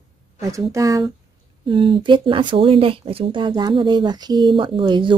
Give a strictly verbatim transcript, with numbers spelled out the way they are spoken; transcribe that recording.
Và chúng ta um, viết mã số lên đây và chúng ta dán vào đây, và khi mọi người dùng.